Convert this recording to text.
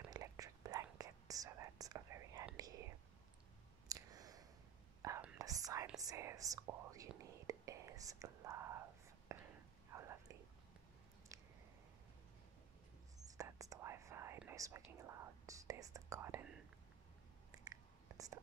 An electric blanket, so that's a very handy. The sign says all you need is love. How lovely. So that's the Wi-Fi, no smoking allowed. There's the garden. That's the